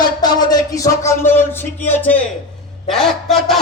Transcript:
একটা আমাদের কৃষক আন্দোলন শিখিয়েছে, এক কাটা।